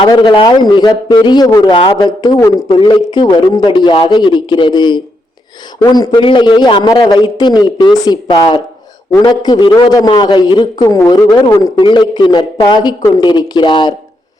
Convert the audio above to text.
அவர்களால் மிகப்பெரிய ஒரு ஆபத்து உன் பிள்ளைக்கு வரும்படியாக இருக்கிறது. உன் பிள்ளையை அமர வைத்து நீ பேசிப்பார். உனக்கு விரோதமாக இருக்கும் ஒருவர் உன் பிள்ளைக்கு நட்பாகிக் கொண்டிருக்கிறார்.